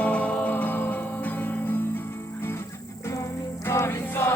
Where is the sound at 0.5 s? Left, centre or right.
Left.